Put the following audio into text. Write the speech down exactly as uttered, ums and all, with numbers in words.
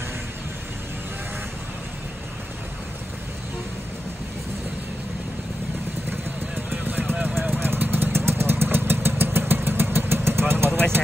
Rồi, tôi quay xe.